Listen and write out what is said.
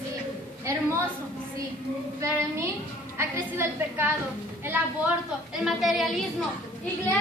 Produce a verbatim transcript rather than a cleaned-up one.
Sí, hermoso, sí, pero en mí ha crecido el pecado, el aborto, el materialismo. Iglesia.